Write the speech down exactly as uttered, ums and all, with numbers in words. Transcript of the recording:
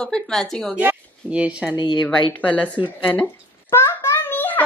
Perfect matching हो गया। ये ईशा ने ये वाइट वाला सूट पहना है।